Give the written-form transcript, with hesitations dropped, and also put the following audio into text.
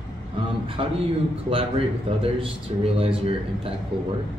How do you collaborate with others to realize your impactful work?